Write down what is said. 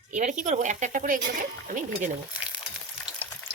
এবারে কি করবো, একটা একটা করে এগুলোকে আমি ভেজে নেবো।